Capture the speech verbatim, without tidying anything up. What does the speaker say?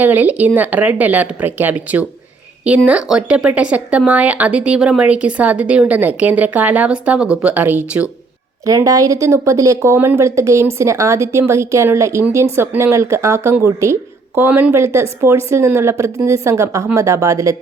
ജില്ലകളിൽ ഇന്ന് red alert പ്രഖ്യാപിച്ചു. ഇന്ന് ഒറ്റപ്പെട്ട ശക്തമായ അതിതീവ്ര മഴയ്ക്ക് സാധ്യതയുണ്ടെന്ന് കേന്ദ്ര കാലാവസ്ഥാ വകുപ്പ് അറിയിച്ചു. രണ്ടായിരത്തി മുപ്പതിലെ കോമൺവെൽത്ത് ഗെയിംസിന് ആതിഥ്യം വഹിക്കാനുള്ള ഇന്ത്യൻ സ്വപ്നങ്ങൾക്ക് ആക്കം കൂട്ടി കോമൺവെൽത്ത് സ്പോർട്സിൽ നിന്നുള്ള പ്രതിനിധി സംഘം അഹമ്മദാബാദിലെത്തി.